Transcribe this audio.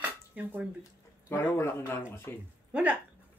Yung corned beef. Parang wala kang nanong asin. Wala.